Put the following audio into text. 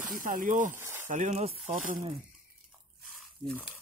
Aquí salieron nosotros, miren. Miren.